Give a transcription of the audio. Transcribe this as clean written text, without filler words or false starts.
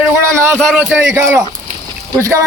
కూడా 4 సార్లు వచ్చినాయి ఈ కాలువ. పుష్కలంగా.